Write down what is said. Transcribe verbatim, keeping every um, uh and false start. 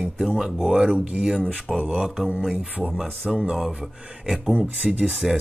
Então agora o guia nos coloca uma informação nova. É como se dissesse: